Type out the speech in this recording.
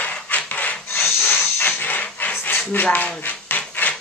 Shh. It's too loud.